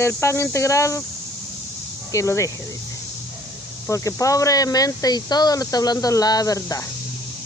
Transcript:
El pan integral, que lo deje, dice. Porque pobremente y todo le está hablando la verdad.